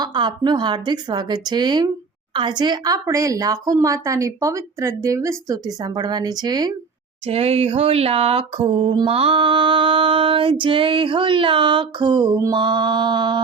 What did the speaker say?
આપનું હાર્દિક સ્વાગત છે. આજે આપણે લાખો માતાની પવિત્ર દિવ્ય સ્તુતિ સાંભળવાની છે. જય હો લાખો માં, જય હો લાખો માં.